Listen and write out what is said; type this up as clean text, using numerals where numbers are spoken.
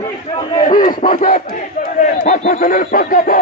20% 5%-এর প্রজ্ঞাপন।